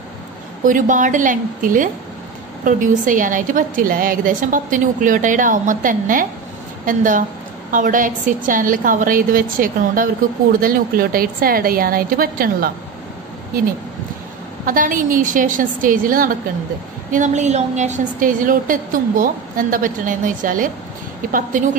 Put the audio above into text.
ഒരുപാട് ലെങ്ത്തിൽ പ്രൊഡ്യൂസ് ചെയ്യാനായിട്ട് പറ്റില്ല. ഏകദേശം 10 ന്യൂക്ലിയോടൈഡ് ആവുമ്പോൾ തന്നെ എന്താ അവിടെ exit channel cover ചെയ്ത് വെച്ചേക്കണോണ്ട് അവർക്ക് കൂടുതൽ ന്യൂക്ലിയോടൈഡ്സ് ആഡ് ചെയ്യാനായിട്ട് പറ്റണില്ല. ഇനി അതാണ് ഇനീഷ്യേഷൻ സ്റ്റേജിൽ നടക്കുന്നത്. ഇനി നമ്മൾ ഇലോങ്ങേഷൻ സ്റ്റേജിലോട്ട് എത്തുമ്പോൾ എന്താ പറ്റണതെന്ന് വെച്ചാൽ ഈ 10